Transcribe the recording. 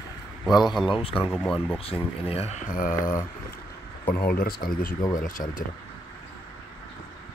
Well, hello, sekarang gue mau unboxing ini ya, phone holder sekaligus juga wireless charger.